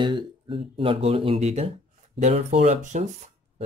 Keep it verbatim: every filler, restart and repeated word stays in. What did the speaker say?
I'll not go in detail. There were four options.